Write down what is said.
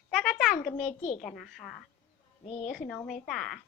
จักรจันทร์กับเมจิกันนะคะ นี่ก็คือน้องเมษา